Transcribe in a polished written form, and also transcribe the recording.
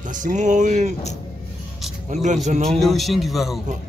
Nasimu wawe. Wandru wandzani wangu. Leo ushingi vaho.